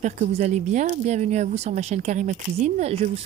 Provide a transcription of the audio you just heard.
J'espère que vous allez bien. Bienvenue à vous sur ma chaîne Karima Cuisine. Je vous